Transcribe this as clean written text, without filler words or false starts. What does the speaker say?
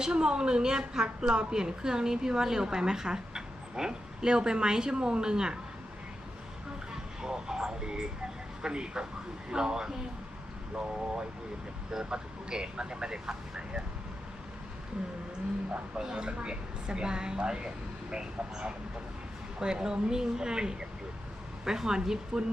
ชั่วโมงหนึ่งเนี่ยพักรอเปลี่ยนเครื่องนี่พี่ว่าเร็วไปไหมคะ หืม เร็วไปไหมชั่วโมงหนึ่งอ่ะ ก็กำลังดี ก็นี่ก็คือที่รอ โอเค รอไอ้นี่เนี่ยเดินมาถึงเกตนั่นเนี่ยไม่ได้พักที่ไหนอะ อืม เปิดแล้วเปลี่ยน สบาย ไว้แบ่งเข้ามามันก็ เปิดโรมมิ่งให้ ไปหอดญี่ปุ่น。